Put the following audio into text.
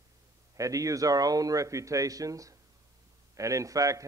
Had to use our own reputations, and in fact